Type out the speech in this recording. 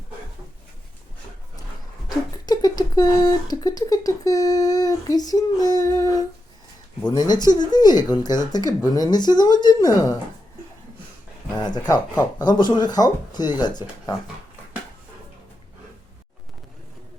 টুকু টুকু টুকু টুকু টুকু টুকু, কি সুন্দর বোন এনেছে দিদি, কলকাতা থেকে বোন এনেছে তোমার জন্য। আচ্ছা খাও খাও, এখন বসে বসে খাও, ঠিক আছে খাও।